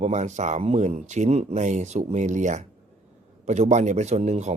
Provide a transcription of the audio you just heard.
ประมาณ 30,000 ชิ้นในสุเมเรีย ปัจจุบันเนี่ยเป็นส่วนหนึ่งของ